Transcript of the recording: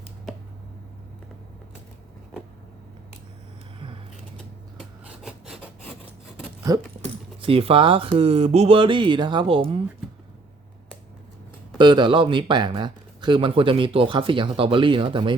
สีฟ้าคือบลูเบอร์รี่นะครับผม เออแต่รอบนี้แปลกนะ คือมันควรจะมีตัวคลาสสิกอย่างสตรอเบอรี่เนาะแต่ไม่